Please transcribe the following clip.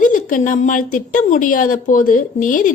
பதிலுக்கு நம்மால் திட்ட முடியாத போது நேரில்.